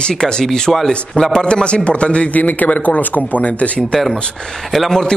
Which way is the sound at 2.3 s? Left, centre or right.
Left.